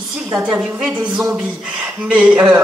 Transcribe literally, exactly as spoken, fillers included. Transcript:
D'interviewer des zombies, mais euh,